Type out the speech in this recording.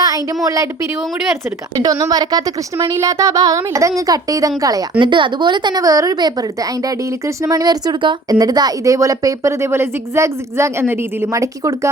അതിന്റെ മുകളിലായിട്ട് പിരിവും കൂടി വരച്ചെടുക്കാം. എന്നിട്ട് ഒന്നും വരക്കാത്ത കൃഷ്ണമണി ഇല്ലാത്ത ആ ഭാഗമില്ല, അതങ്ങ് കട്ട് ചെയ്ത് അങ്ങ് കളയാം. എന്നിട്ട് അതുപോലെ തന്നെ വേറൊരു പേപ്പർ എടുത്ത് അതിന്റെ അടിയിൽ കൃഷ്ണമണി വരച്ചു കൊടുക്കുക. എന്നിട്ട് ഇതേപോലെ പേപ്പർ ഇതേപോലെ സിഗ്സാഗ് സിഗ്സാഗ് എന്ന രീതിയിൽ മടക്കി കൊടുക്കുക.